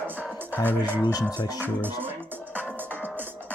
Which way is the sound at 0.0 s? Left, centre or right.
Right.